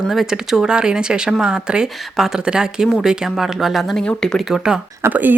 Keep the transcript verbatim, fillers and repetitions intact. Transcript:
ഒന്ന് വെച്ചിട്ട് ചൂടാറിയതിന് ശേഷം മാത്രമേ പാത്രത്തിലാക്കി മൂടി വയ്ക്കാൻ പാടുള്ളൂ, അല്ലാന്നുണ്ടെങ്കിൽ ഒട്ടിപ്പിടിക്കും കേട്ടോ. അപ്പോൾ ഈ